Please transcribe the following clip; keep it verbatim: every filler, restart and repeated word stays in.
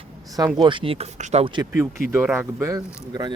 Sam głośnik w kształcie piłki do rugby, grania.